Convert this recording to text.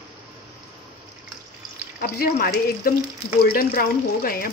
अब ये हमारे एकदम गोल्डन ब्राउन हो गए हैं।